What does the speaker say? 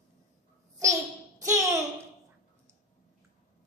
15.